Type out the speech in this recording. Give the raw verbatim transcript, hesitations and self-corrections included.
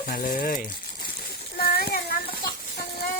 มาเลย มาเดี๋ยวเรามาแกะกันเลย